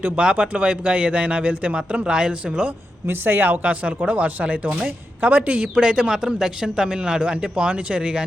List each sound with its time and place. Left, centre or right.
0.2 s a man's voice: right
3.1 s a man's voice: right